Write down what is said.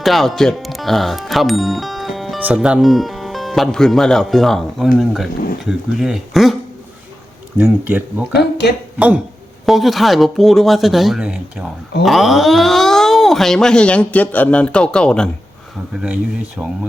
97 ทำสนั่นปั่นพื้นมาแล้วพี่น้อง บางหนึ่งก็ถือกูได้ หึ 17บ่กลับ 17 เอ้าโค้งสุดท้ายบ่ปู่หรือว่าจังได บ่เลยให้เจ้า อ้าวให้มาให้หยัง7อันนั้น99นั่น เขาก็ได้อยู่ได้20,000